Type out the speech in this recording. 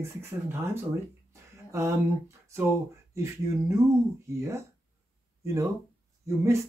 6-7 times already. Yeah. So if you're new here, you know, you missed.